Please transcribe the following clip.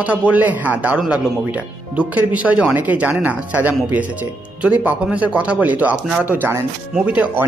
কথা বললে হ্যাঁ, দারুণ লাগলো মুভিটা। দুঃখের বিষয় যে অনেকেই জানে না শাজাম মুভি এসেছে। যদি পারফরমেন্সের কথা বলি তো আপনারা তো জানেন মুভিতে।